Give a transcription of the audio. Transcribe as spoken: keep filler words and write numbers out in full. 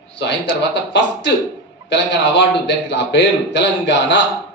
So అయిన తర్వాత first Telangana award దానికి ఆ పేరు తెలంగాణ.